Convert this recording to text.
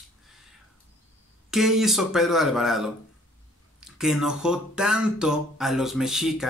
¿Qué hizo Pedro de Alvarado que enojó tanto a los mexicas?